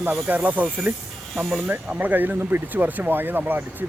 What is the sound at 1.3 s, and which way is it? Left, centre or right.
Speech, centre.